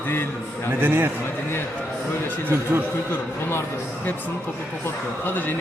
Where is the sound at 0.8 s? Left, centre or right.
Right.